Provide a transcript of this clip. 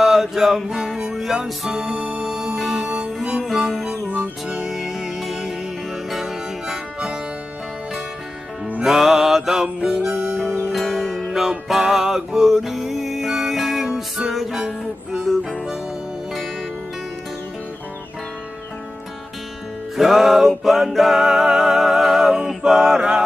Wajahmu yang suci, matamu nampak bening sejuk lembut. Kau pandang para.